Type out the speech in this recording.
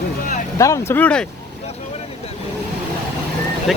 দাঁড়ান, ছবি উঠাই।